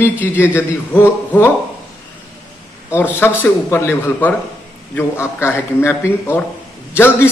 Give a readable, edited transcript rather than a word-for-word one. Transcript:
चीजें यदि हो और सबसे ऊपर लेवल पर जो आपका है कि मैपिंग और जल्दी।